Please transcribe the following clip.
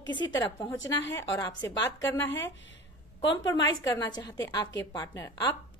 किसी तरह पहुंचना है और आपसे बात करना है, कॉम्प्रोमाइज करना चाहते हैं आपके पार्टनर। आप।